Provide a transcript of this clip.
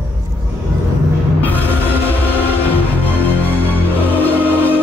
(no speech)